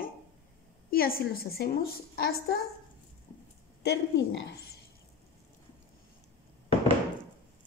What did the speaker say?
Y así los hacemos hasta terminar.